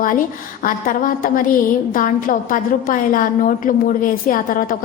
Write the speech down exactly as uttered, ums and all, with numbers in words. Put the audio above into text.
ఆ తర్వాత మరి దాంట్లో పది రూపాయల నోట్లు మూడు వేసి, ఆ తర్వాత ఒక.